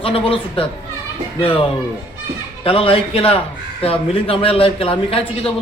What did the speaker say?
लोकांना बोलत सुटतात. त्याला लाईक केला, त्या मिलिंद कांबळेला लाईक केला, आम्ही काय चुकीचं बोलतो?